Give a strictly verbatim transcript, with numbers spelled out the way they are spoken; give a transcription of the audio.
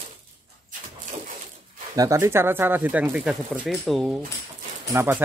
Nah, tadi cara-cara di tank tiga seperti itu. Kenapa saya